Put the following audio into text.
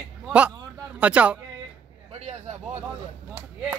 बहुत जोरदार। अच्छा। बढ़िया सा, बहुत बढ़िया। ये।